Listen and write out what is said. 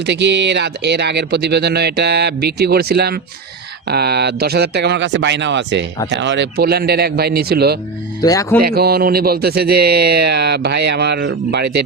কি এর আগের প্রতিবেদনে এটা বিক্রি করছিলাম, 10,000 টাকা আমার কাছে বাইনাও আছে। আমার পোল্যান্ডের এক ভাই নিছিল। তো এখন উনি বলতেছে যে ভাই আমার বাড়িতে।